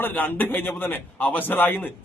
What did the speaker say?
രണ്ട് കഴിഞ്ഞപ്പോ തന്നെ അവസരായിന്ന്.